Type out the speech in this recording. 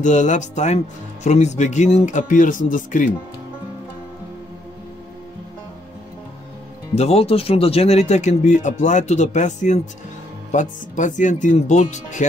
The elapsed time from its beginning appears on the screen. The voltage from the generator can be applied to the patient in both